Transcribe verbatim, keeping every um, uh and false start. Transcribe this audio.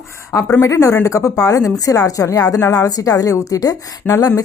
அப்புறமேட்டு இன்னும் ரெண்டு கப்பு பால் இந்த மிக்சியில் அரைச்சோம் இல்லையா, அது நல்லா அலசிட்டு அதிலே ஊற்றிட்டு நல்லா மிக்ஸ்.